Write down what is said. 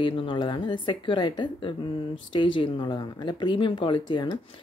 ചെയ്യുന്നു എന്നുള്ളതാണ്. അത് സെക്യൂറായിട്ട് സ്റ്റേ ചെയ്യുന്നു എന്നുള്ളതാണ്. നല്ല പ്രീമിയം ക്വാളിറ്റിയാണ്.